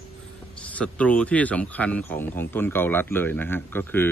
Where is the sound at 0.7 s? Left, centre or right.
Centre.